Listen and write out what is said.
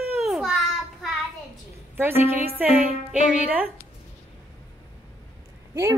For Prodigy. Rosie, can you say, "Hey, Rita"? Yay,